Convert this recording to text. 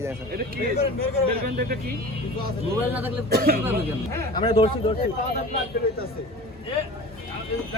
এটা কি? এটা কি? মোবাইল না থাকলে আমরা ধরছি ধরছি।